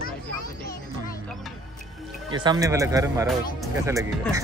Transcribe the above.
ये सामने वाला घर हमारा हो, कैसा लगेगा?